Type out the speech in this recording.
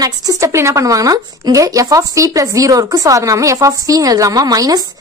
Next ஸ்டெப்ல என்ன பண்ணுவாங்கன்னா, இங்க f of c plus 0 இருக்கு. சோ அதை நாம F of C எழுதலாமா? மைனஸ்.